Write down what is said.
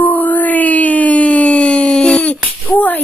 Wih. Wah.